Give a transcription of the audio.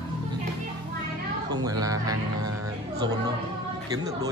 Không phải là hàng dồn đâu, kiếm được đôi.